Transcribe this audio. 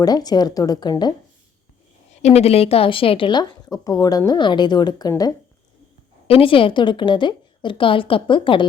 കൂടെ ചേർത്ത് കൊടുക്കുന്നുണ്ട്. ഇനി ഇതിലേക്ക് ആവശ്യമായിട്ടുള്ള ഉപ്പ് കൂടെ ഒന്ന് ആഡ് ചെയ്ത് കൊടുക്കുന്നുണ്ട്. ഇനി ചേർത്ത് കൊടുക്കുന്നത് ഒരു 1/4 കപ്പ് കടല.